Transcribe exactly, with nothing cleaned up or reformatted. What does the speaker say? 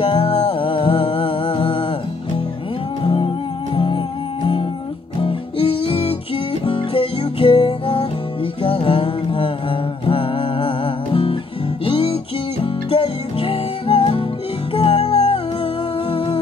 から、うん、生きてゆけないから、生きてゆけないから。